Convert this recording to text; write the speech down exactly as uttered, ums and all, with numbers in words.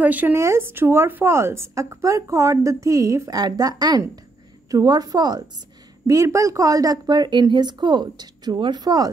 Question is true or false? Akbar caught the thief at the end. True or false? Birbal called Akbar in his court. True or false?